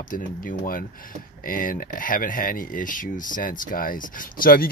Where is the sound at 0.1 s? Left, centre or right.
Left.